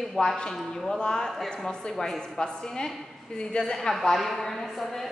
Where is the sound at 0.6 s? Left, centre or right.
Centre.